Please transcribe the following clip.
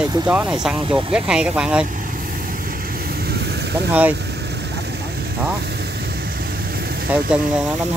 Chú chó này săn chuột rất hay các bạn ơi. Đánh hơi. Đó. Theo chân nó đánh.